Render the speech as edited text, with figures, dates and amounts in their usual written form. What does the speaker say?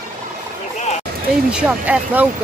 Baby Shark, echt welke?